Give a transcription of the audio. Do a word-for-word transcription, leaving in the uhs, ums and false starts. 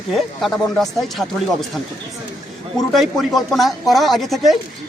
কাটাবন রাস্তায় ছাত্রলীগ অবস্থান করতেছে। পুরোটাই পরিকল্পনা করা আগে থেকেই।